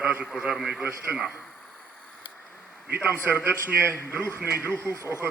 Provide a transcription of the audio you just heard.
Straży Pożarnej w Leszczynach. Witam serdecznie druhny i druhów.